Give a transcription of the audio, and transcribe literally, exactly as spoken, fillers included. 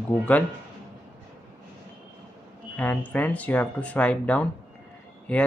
Google, and friends, you have to swipe down. Here.